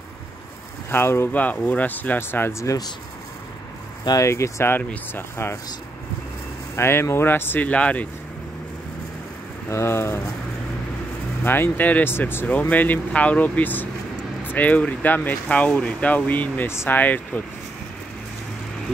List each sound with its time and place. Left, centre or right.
0.8 s speech: left
1.3 s speech: left
4.2 s speech: left
4.7 s speech: left
6.7 s speech: left; by 8.1 s centre
9.7 s speech: left
11.4 s speech: left
12.4 s speech: left